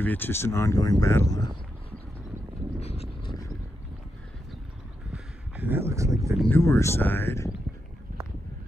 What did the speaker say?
Maybe it's just an ongoing battle, huh? And that looks like the newer side.